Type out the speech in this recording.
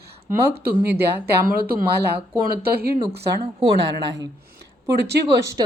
मग तुम्ही द्या, त्यामुळं तुम्हाला कोणतंही नुकसान होणार नाही. पुढची गोष्ट.